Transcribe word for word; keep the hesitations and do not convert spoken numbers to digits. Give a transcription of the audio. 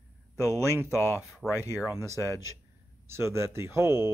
the length off right here on this edge so that the hole